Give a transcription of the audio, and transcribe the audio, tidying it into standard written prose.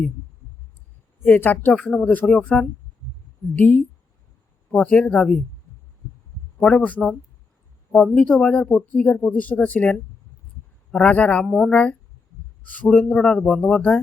এই চারটি অপশনের মধ্যে সঠিক অপশান ডি, পথের দাবি। পরের প্রশ্ন, অমৃতবাজার পত্রিকার প্রতিষ্ঠাতা ছিলেন রাজা রামমোহন রায়, সুরেন্দ্রনাথ বন্দ্যোপাধ্যায়।